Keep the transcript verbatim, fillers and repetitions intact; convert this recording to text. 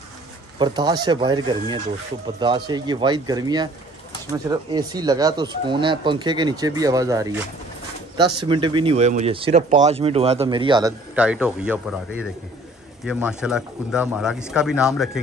बर्दाश्त से बाहर गर्मी है दोस्तों, बर्दाश्त से। ये वाहिद गर्मी है, इसमें सिर्फ ए सी लगा तो सुकून है, पंखे के नीचे भी आवाज़ आ रही है। दस मिनट भी नहीं हुए मुझे, सिर्फ पाँच मिनट हुए हैं तो मेरी हालत टाइट हो गई है ऊपर आ गई। ये देखें, ये माशाल्लाह कुंदा हमारा, इसका भी नाम रखेंगे।